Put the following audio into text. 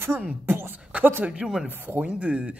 Boss, kurzer Video, meine Freunde.